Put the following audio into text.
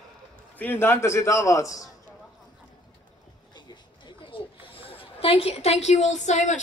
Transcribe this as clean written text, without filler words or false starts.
Vielen Dank, dass ihr da wart. Thank you all so much.